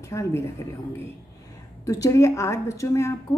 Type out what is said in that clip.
ख्याल भी रख रहे होंगे। तो चलिए आज बच्चों मैं आपको